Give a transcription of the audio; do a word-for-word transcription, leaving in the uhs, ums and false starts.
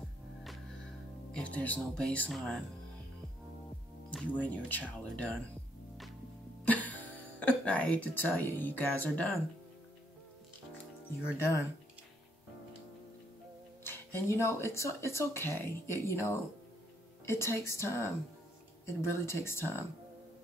If there's no baseline, you and your child are done. I hate to tell you, you guys are done. You're done. And you know, it's, it's okay. It, you know, it takes time. It really takes time.